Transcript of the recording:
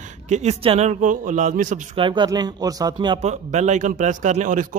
कि इस चैनल को लाजमी सब्सक्राइब कर लें और साथ में आप bell icon press कर लें और इसको।